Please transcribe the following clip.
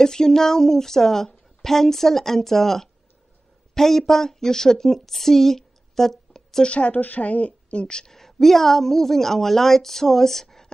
If you now move the pencil and the paper, you should see that the shadow change. We are moving our light source.